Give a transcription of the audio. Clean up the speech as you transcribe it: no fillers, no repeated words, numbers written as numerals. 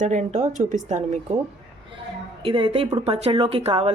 ఏంటో చూపిస్తాను మీకు. ఇదైతే ఇప్పుడు పచ్చడిలోకి కావాలి.